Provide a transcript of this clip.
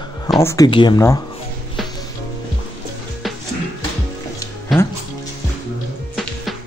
Aufgegeben, ne? Hä?